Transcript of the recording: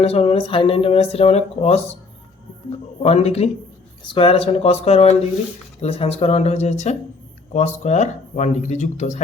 Minus one মানে sign 90 minus theta মানে কস 1 degree, square আছে মানে cos square 1 degree. তাহলে সাইন স্কোয়ার ওয়ানটা হয়ে যাচ্ছে cos square 1 degree যুক্ত।